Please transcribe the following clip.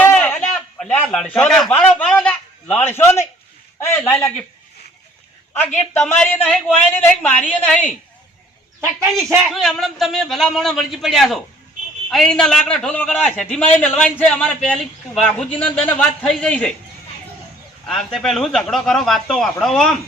અલ્યા, અલ્યા, લડશો નહીં, ભારો, ભારો, અલ્યા, લડશો નહીં. એ લાઈ લા ગિફ્ટ. આ ગિફ્ટ તમારી નહીં, ગોયની નહીં, મારી નહીં. ટક્કરની છે. શું એમણે તમે ભલા માણસ વળગી પડ્યા છો? અહીંના લાકડા ઢોલ વગાડવા સધીમાં એ મેલવાની છે. અમારે પહેલી વાઘુજીના બેને વાત થઈ ગઈ છે. આમ તે પેલું ઝઘડો કરો, વાત તો વાપડો આમ.